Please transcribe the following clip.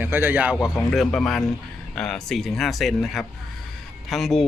ก็จะยาวกว่าของเดิมประมาณ4-5 เซนนะครับ ทางบู